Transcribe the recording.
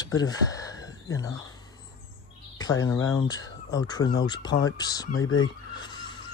A bit of, you know, playing around, altering those pipes maybe.